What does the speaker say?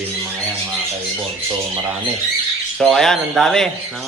Yung mga yan, mga kaibon. So marami. So ayan, ang dami ng